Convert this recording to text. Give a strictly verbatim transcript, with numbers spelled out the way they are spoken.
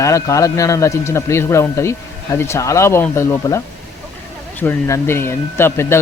కాలజ్ఞానం రచించిన ప్లేస్ కూడా ఉంటుంది. అది చాలా బాగుంటుంది లోపల. చూడండి నందిని ఎంత పెద్దగా.